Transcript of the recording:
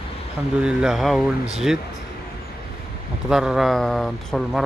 الحمد لله، ها هو المسجد، نقدر ندخل مرة.